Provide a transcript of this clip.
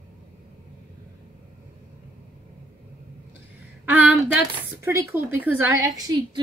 That's pretty cool because I actually do